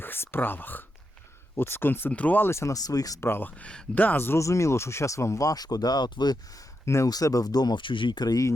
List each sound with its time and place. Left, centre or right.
0.0 s speech: left
2.5 s speech: left
2.7 s speech: left
3.2 s speech: left
3.6 s speech: centre
3.9 s speech: left
6.8 s speech: left